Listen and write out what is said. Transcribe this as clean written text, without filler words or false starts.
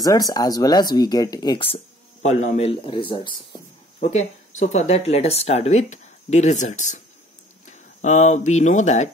Results as well as we get x polynomial results. Okay, so for that let us start with the results. We know that.